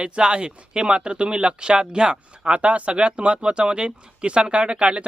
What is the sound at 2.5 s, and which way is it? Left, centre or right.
Speech, right.